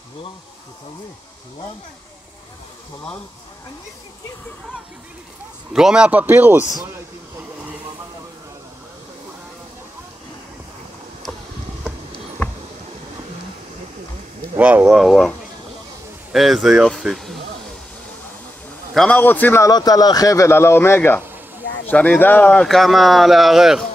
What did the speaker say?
גו מהפפירוס. וואו, וואו, וואו. איזה יופי. כמה רוצים לעלות על החבל, על האומגה? שאני אדע כמה להיערך.